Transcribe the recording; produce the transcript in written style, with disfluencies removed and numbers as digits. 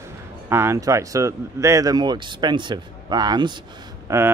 And right, so they're the more expensive vans.